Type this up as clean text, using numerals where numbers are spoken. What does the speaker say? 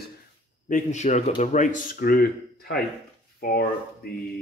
Making sure I've got the right screw type for the